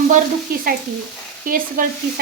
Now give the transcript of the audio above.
कंबरदुखीसाठी, केस गळतीसाठी.